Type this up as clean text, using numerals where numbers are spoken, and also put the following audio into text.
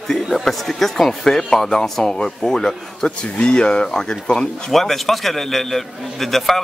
Là, parce que qu'est-ce qu'on fait pendant son repos, là? Toi, tu vis en Californie, je pense? Ouais, ben, je pense que de faire